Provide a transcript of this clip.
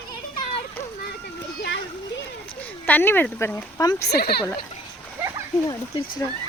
தண்ணி வருது பாருங்க, பம்ப் செட்டு போல. அடிச்சிருச்சுடா.